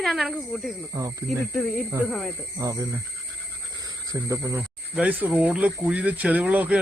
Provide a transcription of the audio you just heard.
ഞാൻ നിനക്ക് കൂട്ടിയിരുന്നു. പിന്നെ ഇരുട്ട് സമയത്ത്. പിന്നെ എന്റെ പൊന്നോ ഗൈസ്, റോഡില് കുഴിയില് ചെളിവെള്ളമൊക്കെ.